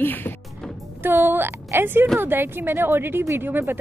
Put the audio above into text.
तो as you know that कि मैंने ऑलरेडी वीडियो में बता